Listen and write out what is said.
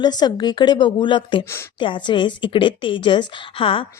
सगळीकडे बघू लागते. त्याच वेळेस इकडे तेजस हा.